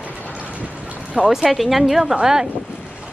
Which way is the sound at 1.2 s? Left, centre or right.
Centre.